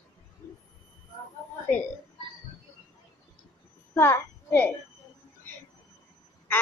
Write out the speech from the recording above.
F. F.